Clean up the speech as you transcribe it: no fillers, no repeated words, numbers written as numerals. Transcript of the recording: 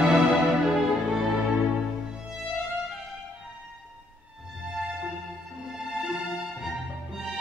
(no speech)